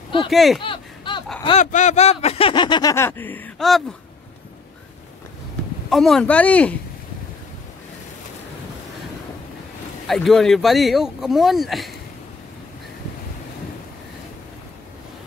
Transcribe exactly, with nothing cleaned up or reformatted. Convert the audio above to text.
Okay. Up, up, up. Up. Come on, buddy. I go on your buddy. Oh, come on.